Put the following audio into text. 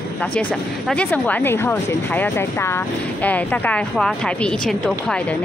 老街省。老街省完了以后，还要再搭，大概花台币1000多块的。